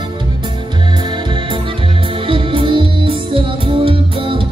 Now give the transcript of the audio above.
Tú tuviste la culpa.